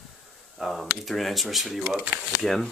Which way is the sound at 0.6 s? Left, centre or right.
Centre.